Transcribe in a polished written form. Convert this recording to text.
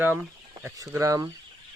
গ্রাম, 100 গ্রাম।